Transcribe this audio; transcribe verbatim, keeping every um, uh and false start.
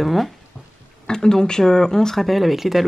Moment. Donc euh, on se rappelle avec les.